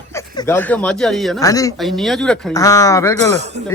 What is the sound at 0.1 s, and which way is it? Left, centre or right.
Speech, centre.